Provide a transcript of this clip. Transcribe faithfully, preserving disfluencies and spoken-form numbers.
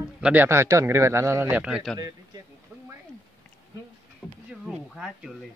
Là đẹp thà chọn cái vậy là là đẹp thà chọn. Rủ khá trở lên.